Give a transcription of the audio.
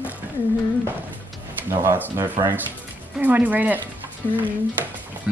No hearts, no Franks. What do you rate it?